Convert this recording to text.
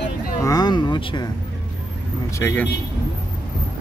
Ha, noche. Nochega.